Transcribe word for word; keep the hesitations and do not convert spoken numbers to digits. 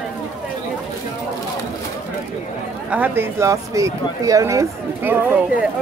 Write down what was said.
I had these last week, peonies, beautiful.